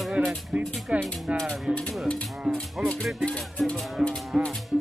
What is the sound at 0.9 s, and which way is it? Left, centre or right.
Speech, right.